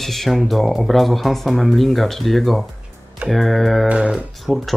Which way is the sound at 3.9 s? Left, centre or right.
Centre.